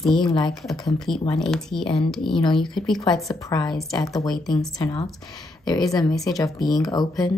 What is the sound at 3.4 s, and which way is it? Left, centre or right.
Speech, centre.